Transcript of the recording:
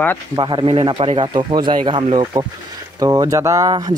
बाद बाहर में लेना पड़ेगा, तो हो जाएगा हम लोगों को। तो ज़्यादा।